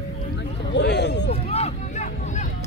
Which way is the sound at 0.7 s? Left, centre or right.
Left.